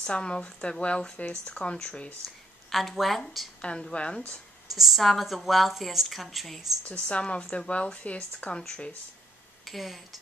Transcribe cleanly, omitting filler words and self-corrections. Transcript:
Some of the wealthiest countries. And went. And went. To some of the wealthiest countries. To some of the wealthiest countries. Good.